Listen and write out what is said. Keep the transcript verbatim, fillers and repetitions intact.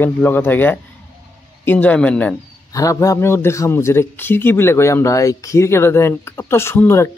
লগে থেকে এনজয়মেন্ট নেন। আর আপনি আপনি দেখাম যে খিড়কি বিলাক আমরা এই খিড়কিটা দেখেন কত সুন্দর একটা।